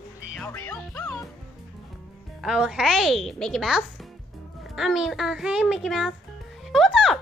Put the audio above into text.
See ya real soon. Oh, hey, Mickey Mouse. I mean, hey, Mickey Mouse. What's up?